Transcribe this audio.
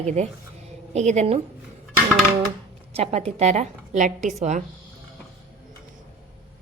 ಆಗಿದೆ. ಈಗ ಇದನ್ನು ಚಪಾತಿ ಥರ ಲಟ್ಟಿಸುವ.